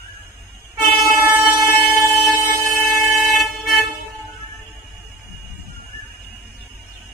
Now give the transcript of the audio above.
(no speech)